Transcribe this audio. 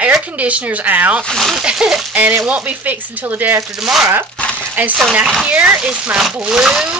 Air conditioner's out, and it won't be fixed until the day after tomorrow. And so now here is my blue.